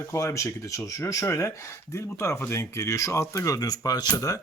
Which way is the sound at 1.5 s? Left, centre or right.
Left.